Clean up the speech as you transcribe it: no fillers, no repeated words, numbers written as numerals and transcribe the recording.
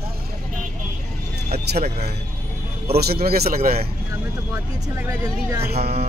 अच्छा लग रहा है। और रोशनी तुम्हें कैसा लग रहा है? हमें तो बहुत ही अच्छा लग रहा है, जल्दी जा रही। हाँ।